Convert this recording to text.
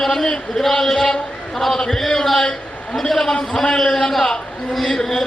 ఇవన్నీ విగ్రహాలు చేశారు. తర్వాత పెళ్ళి ఉన్నాయి. అందుకే మనకు సమయం లేదు కనుక ఈ.